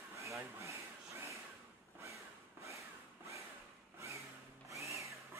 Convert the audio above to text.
Language.